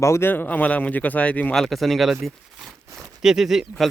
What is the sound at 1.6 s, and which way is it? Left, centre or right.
Speech, centre.